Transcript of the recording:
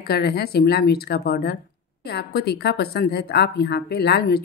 कर रहे हैं शिमला मिर्च का पाउडर। आपको तीखा पसंद है तो आप यहाँ पे लाल मिर्च।